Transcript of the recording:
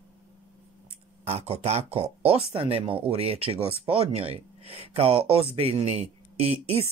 Ako tako ostanemo u riječi Gospodnjoj, kao ozbiljni i